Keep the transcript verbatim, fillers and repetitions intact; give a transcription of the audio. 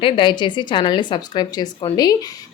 దయచేసి ఛానల్ని సబ్స్క్రైబ్ చేసుకోండి.